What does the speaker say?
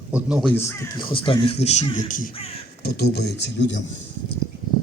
Одного із таких останніх віршів, які подобаються людям.